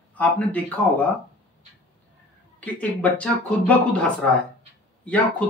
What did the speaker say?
आपने देखा होगा कि एक बच्चा खुद ब खुद हंस रहा है या खुद।